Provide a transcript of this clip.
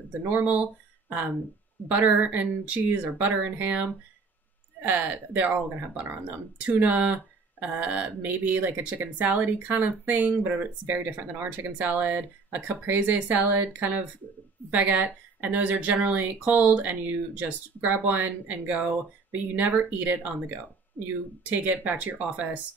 The normal butter and cheese or butter and ham, they're all going to have butter on them. Tuna, maybe like a chicken salad-y kind of thing, but it's very different than our chicken salad. A caprese salad kind of baguette. And those are generally cold and you just grab one and go, but you never eat it on the go. You take it back to your office.